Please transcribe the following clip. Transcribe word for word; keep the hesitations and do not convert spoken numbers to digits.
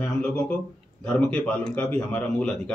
हम लोगों को धर्म के पालन का भी हमारा मूल अधिकार।